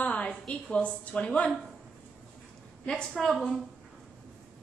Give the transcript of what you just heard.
5 equals 21. Next problem.